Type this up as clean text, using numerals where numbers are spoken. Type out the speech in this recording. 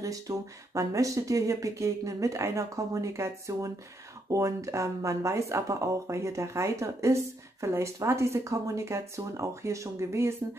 Richtung. Man möchte dir hier begegnen mit einer Kommunikation und man weiß aber auch, weil hier der Reiter ist, vielleicht war diese Kommunikation auch hier schon gewesen.